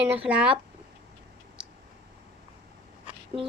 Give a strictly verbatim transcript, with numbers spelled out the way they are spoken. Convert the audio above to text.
นะครับ